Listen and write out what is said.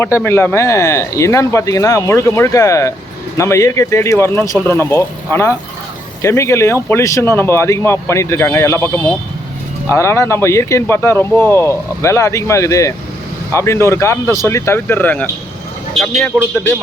மட்டும் இல்லாமல் என்னன்னு பார்த்தீங்கன்னா, முழுக்க முழுக்க நம்ம இயற்கை தேடி வரணும்னு சொல்கிறோம் நம்ம. ஆனால் கெமிக்கலையும் பொல்யூஷனும் நம்ம அதிகமாக பண்ணிகிட்ருக்காங்க எல்லா பக்கமும். அதனால் நம்ம இயற்கைன்னு பார்த்தா ரொம்ப விலை அதிகமாகுது அப்படின்ற ஒரு காரணத்தை சொல்லி தவிர்த்துடுறாங்க. கம்மியாக கொடுத்துட்டு.